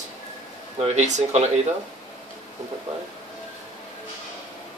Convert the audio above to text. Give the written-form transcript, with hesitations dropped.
No heatsink on it either. 1.5.